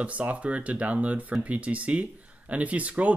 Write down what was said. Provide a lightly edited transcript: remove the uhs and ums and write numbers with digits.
Of software to download from NPTC. And if you scroll